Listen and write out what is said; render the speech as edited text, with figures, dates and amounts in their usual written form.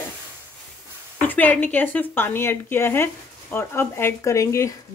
कुछ भी ऐड नहीं किया, सिर्फ पानी ऐड किया है। और अब ऐड करेंगे।